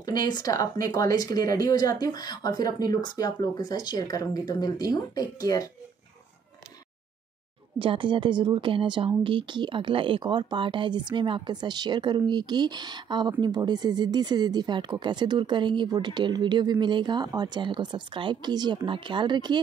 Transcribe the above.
अपने कॉलेज के लिए रेडी हो जाती हूँ और फिर अपनी लुक्स भी आप लोगों के साथ शेयर करूँगी। तो मिलती हूँ, टेक केयर। जाते जाते ज़रूर कहना चाहूँगी कि अगला एक और पार्ट है जिसमें मैं आपके साथ शेयर करूँगी कि आप अपनी बॉडी से ज़िद्दी से ज़िद्दी फ़ैट को कैसे दूर करेंगे, वो डिटेल्ड वीडियो भी मिलेगा। और चैनल को सब्सक्राइब कीजिए, अपना ख्याल रखिए।